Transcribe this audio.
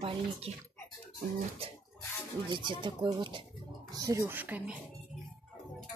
Купальники. Вот. Видите, такой вот с рюшками.